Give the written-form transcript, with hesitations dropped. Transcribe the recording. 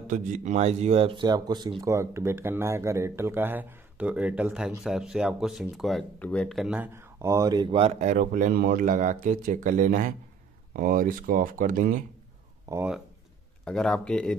तो माई जियो ऐप से आपको सिम को एक्टिवेट करना है। अगर एयरटेल का है तो Airtel thanks app से आपको सिम को एक्टिवेट करना है और एक बार एरोप्लेन मोड लगा के चेक कर लेना है और इसको ऑफ कर देंगे। और अगर आपके